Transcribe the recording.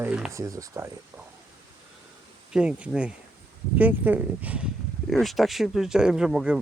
Nic nie zostaje. O. Piękny, piękny. Już tak się przyzwyczaiłem, że mogę.